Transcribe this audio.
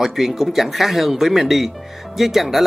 Mọi chuyện cũng chẳng khá hơn với Mendy. Dây chằng đã.